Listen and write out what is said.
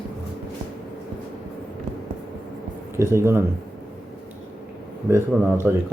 그래서 이거는 몇으로 나눠 따질까?